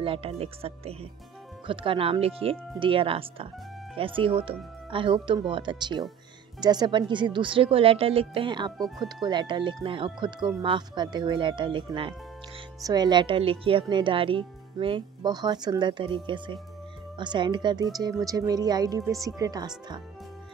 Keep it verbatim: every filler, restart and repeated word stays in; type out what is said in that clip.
Letter लिख सकते हैं। खुद का नाम लिखिए, डियर आस्था, कैसी हो तुम? I hope तुम बहुत अच्छी हो। जैसे अपन किसी दूसरे को लेटर लिखते हैं, आपको खुद को लेटर लिखना है और खुद को माफ़ करते हुए लेटर लिखना है। सो ये लेटर लिखिए अपने डायरी में बहुत सुंदर तरीके से और सेंड कर दीजिए मुझे मेरी आईडी पे सीक्रेट आस्था।